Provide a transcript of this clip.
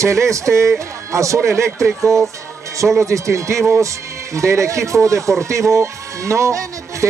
Celeste, azul eléctrico son los distintivos del equipo deportivo No.